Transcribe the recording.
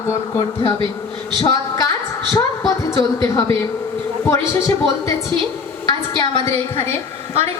করতে হবে, সৎ কাজ সৎ পথে চলতে হবে। পরিশেষে বলতেছি, আজকে আমাদের এখানে অনেক।